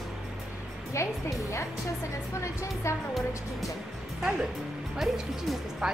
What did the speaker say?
Ea este Lia și o să ne spună ce înseamnă Orange Kitchen. Salut! Orange Kitchen este spațiu.